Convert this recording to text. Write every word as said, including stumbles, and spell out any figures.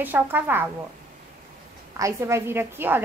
Fechar o cavalo, ó. Aí, você vai vir aqui, olha.